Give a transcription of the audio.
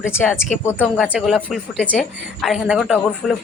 ফুটেছে আজকে প্রথম গাছে গোলাপ ফুল ফুটেছে। আর এখানে দেখো টগর ফুলও।